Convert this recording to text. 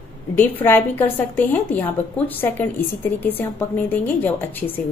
Deep fry भी कर सकते हैं। तो यहाँ पर कुछ सेकंड इसी तरीके से हम पकने देंगे। जब अच्छे से